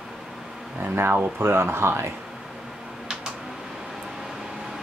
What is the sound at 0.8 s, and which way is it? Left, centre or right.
Speech, right.